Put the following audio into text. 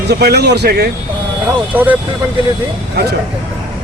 तुमचं पहिलंच वर्ष आहे काय? हो, 14 एप्रिल पण केली होती. अच्छा.